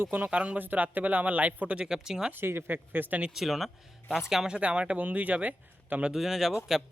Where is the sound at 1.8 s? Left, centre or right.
Centre.